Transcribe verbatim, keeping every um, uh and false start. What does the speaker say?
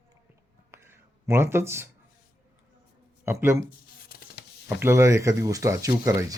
मुळातच आपल्या आपल्याला एखादी गोष्ट अचीव करायची.